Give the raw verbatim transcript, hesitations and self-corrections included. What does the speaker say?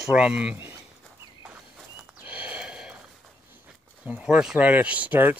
From some horseradish starts.